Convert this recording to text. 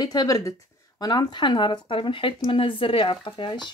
خليتها بردت وأنا غنطحنها، راه تقريبا حيدت منها الزريعه، بقى فيها.